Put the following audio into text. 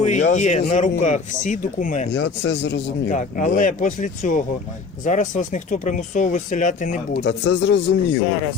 Я є на зрозумів. руках всі документи. Я це зрозумів. Так, але після цього зараз вас ніхто примусово виселяти не буде. Та це зрозуміло. Зараз.